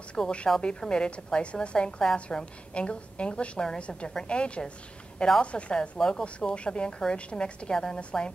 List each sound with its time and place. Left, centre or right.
0.2 s speech: centre
0.6 s a woman's voice: left
5.8 s speech: centre
6.2 s a woman's voice: left
7.7 s speech: centre
8.0 s a woman's voice: left